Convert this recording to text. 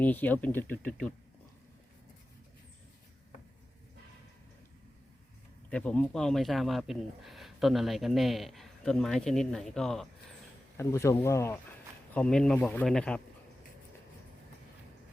มีเขียวเป็นจุดๆๆๆ แต่ผมก็ไม่ทราบว่าเป็นต้นอะไรกันแน่ ต้นไม้ชนิดไหนก็ ท่านผู้ชมก็ คอมเมนต์มาบอกด้วยนะครับ